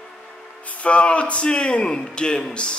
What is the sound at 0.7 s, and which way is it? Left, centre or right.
A man's voice, left.